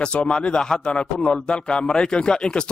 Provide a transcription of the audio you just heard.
Soomaalida haddana ku nool dalka Maraykanka inkastoo.